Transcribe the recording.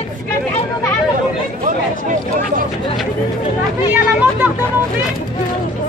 كتعاونوا معنا. هي la moteur demandée.